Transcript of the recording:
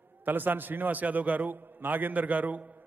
తలసాని శ్రీనివాస్ యాదవ్ గారు, నాగేందర్ గారు,